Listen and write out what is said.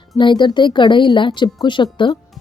नाहीतर ते कढईला चिपकू शकतं.